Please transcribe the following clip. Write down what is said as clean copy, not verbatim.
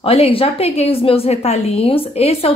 Olha aí, já peguei os meus retalhinhos. Esse é o